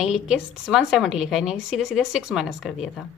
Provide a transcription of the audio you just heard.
नहीं लिख के 170 लिखा है, नहीं सीधे सीधे 6 माइनस कर दिया था।